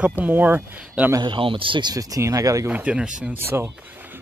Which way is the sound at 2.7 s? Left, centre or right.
Centre.